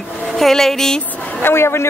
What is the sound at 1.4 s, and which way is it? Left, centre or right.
Speech, left.